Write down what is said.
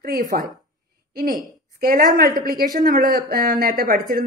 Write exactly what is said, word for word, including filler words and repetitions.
three five. ഇനി scalar multiplication നമ്മൾ നേരത്തെ പഠിച്ചിരുന്നു.